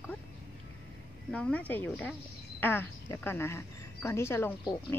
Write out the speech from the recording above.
ก็ น้องน่าจะอยู่ได้ เดี๋ยวก่อนนะคะ ก่อนที่จะลงปลูก